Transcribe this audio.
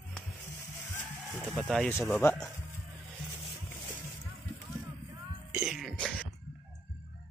Dito pa tayo sa baba.